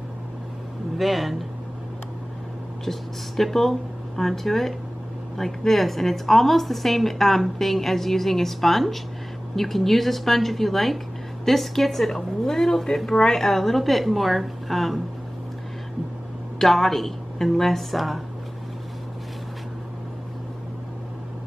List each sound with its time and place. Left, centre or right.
0.9 s a woman's voice: centre
2.8 s a woman's voice: centre
16.5 s a woman's voice: centre